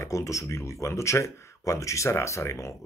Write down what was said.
Conto su di lui quando c'è, quando ci sarà saremo.